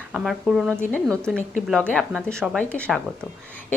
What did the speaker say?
আমার পুরোনো দিনের নতুন একটি ব্লগে আপনাদের সবাইকে স্বাগত।